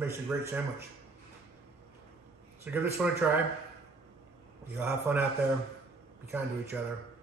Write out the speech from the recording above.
Makes a great sandwich. So give this one a try. You'll have fun out there. Be kind to each other.